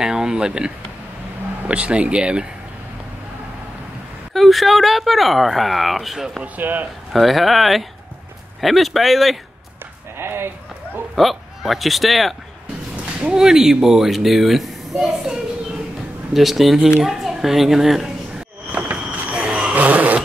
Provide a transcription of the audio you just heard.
Town living. What you think, Gavin? Who showed up at our house? What's up, what's up? Hey, hey. Hey, Miss Bailey. Hey. Oh, watch your step. What are you boys doing? Just in here. Just in here, hanging out.